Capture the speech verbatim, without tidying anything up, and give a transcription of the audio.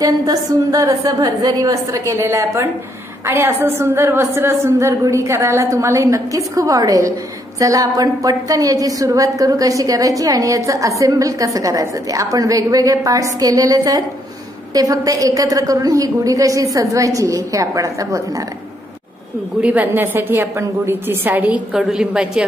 अत्यंत सुंदर असं भरजरी वस्त्र केलेलं आहे आपण आणि असं सुंदर वस्त्र, सुंदर गुढी करायला तुम्हालाही नक्कीच खूप आवडेल. चला आपण पटकन याची सुरुवात करू, कशी करायची आणि याचं असेंबल कसं करायचं ते. आपण वेगवेगळे पार्ट्स केलेलेच आहेत, ते फक्त एकत्र करून ही गुढी कशी सजवायची हे आपण आता बघणार आहे. गुढी बांधण्यासाठी आपण गुढीची साडी कडुलिंबाची.